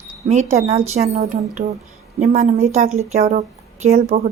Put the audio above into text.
Meet energy ಅನ್ನೋದುಂಟು. ನಿಮ್ಮನ್ನು meet ಆಗಲಿಕ್ಕೆ ಅವರು ಕೇಳಬಹುದು.